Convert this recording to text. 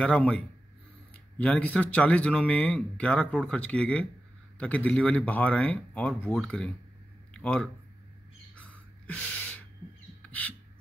11 मई, यानी कि सिर्फ 40 दिनों में 11 करोड़ खर्च किए गए ताकि दिल्ली वाले बाहर आएँ और वोट करें। और।